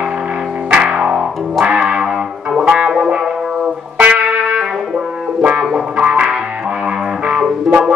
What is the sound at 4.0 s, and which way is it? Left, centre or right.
Music, right.